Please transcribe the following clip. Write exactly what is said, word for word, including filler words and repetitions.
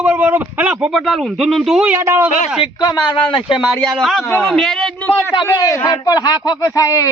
બરોબર. અલા પોપટલાલ, ઊંધું ઊંધું હું યાદ આવો છો? સિક્કો મારવાનો છે, મારી આલો. આ પેલું મેરેજ નું પણ તમે સરપંચ હાખો કે સાહેબ.